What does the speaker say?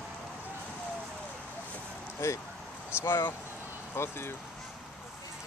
Hey, smile. Both of you.